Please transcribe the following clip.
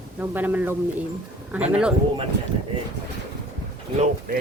ลงไปแล้วมันลมนี่เองเอาให้มันโลด โอ้มันนั่นน่ะเด้ โลกเด้